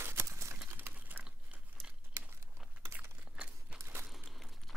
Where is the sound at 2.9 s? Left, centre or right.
Centre.